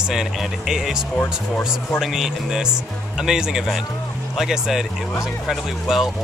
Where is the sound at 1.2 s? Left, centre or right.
Left.